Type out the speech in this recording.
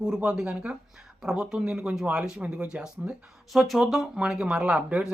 కూరిపోద్ది కనుక ప్రభుత్వం దీన్ని కొంచెం ఆలస్యం ఎందుకో చేస్తుంది. సో చూద్దాం, మనకి మరలా అప్డేట్స్.